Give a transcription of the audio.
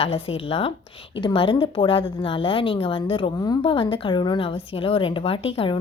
அலசிடலாம். இது மருந்து போடாததுனால நீங்கள் வந்து ரொம்ப வந்து கழுவணும்னு அவசியம் இல்லை. ஒரு 2 வாட்டி.